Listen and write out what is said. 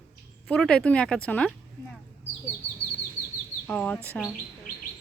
পুরোটাই তুমি আঁকাচ্ছ না? না। ও আচ্ছা।